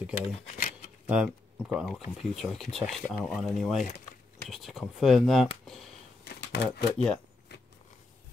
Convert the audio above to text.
The game. I've got an old computer I can test it out on anyway, just to confirm that. But yeah.